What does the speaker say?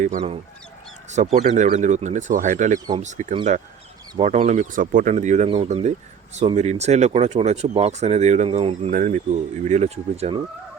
మనం సపోర్ట్ అనేది ఇవ్వడం జరుగుతుందండి. సో హైడ్రాలిక్ పంప్స్కి కింద బాటంలో మీకు సపోర్ట్ అనేది ఈ విధంగా ఉంటుంది. సో మీరు ఇన్సైడ్లో కూడా చూడొచ్చు, బాక్స్ అనేది ఏ విధంగా ఉంటుందని మీకు ఈ వీడియోలో చూపించాను.